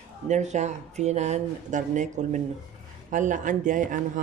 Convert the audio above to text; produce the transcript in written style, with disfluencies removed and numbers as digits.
نرجع فينا نقدر ناكل منه. هلا عندي هاي أنا.